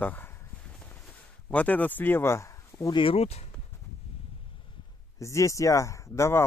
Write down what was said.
Вот этот слева улей Рут. Здесь я давал.